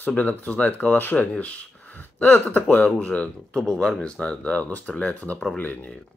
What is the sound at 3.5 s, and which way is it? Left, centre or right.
Speech, centre.